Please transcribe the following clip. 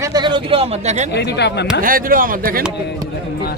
দেখেন, ওই দুটো আমার, দেখেন। এই দুটো আপনার না? হ্যাঁ, এই দুটো আমার, দেখেন। এই যে দেখেন।